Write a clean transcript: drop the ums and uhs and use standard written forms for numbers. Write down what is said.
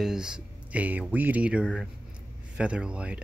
Is a Weed Eater Featherlight